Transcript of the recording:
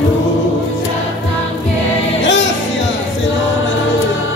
Gracias, Señor, aleluya.